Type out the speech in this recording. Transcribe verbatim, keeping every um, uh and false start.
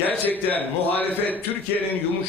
Gerçekten muhalefet Türkiye'nin yumuşak